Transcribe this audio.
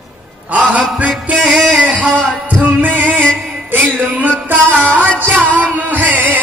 आपके हाथ में इल्म का जाम है।